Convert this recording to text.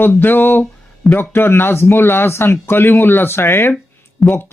শ্রদ্ধেয় ডক্টর নাজমুল আহসান কলিমুল্লাহ সাহেব।